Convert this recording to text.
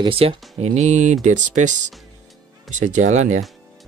Guys ya, ini Dead Space bisa jalan ya.